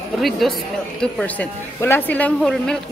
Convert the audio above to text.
Reduced milk, 2%. Wala silang whole milk.